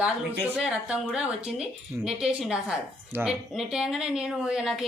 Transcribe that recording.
గాజులు ఊసుకుపోయి రక్తం కూడా వచ్చింది. నెట్టేసిండు ఆ సార్. నెట్టేయంగానే నేను నాకు.